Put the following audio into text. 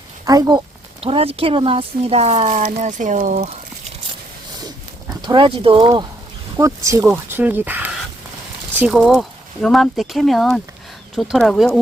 아이고, 도라지 캐러 나왔습니다. 안녕하세요. 도라지도 꽃 지고 줄기 다 지고 요맘때 캐면 좋더라고요.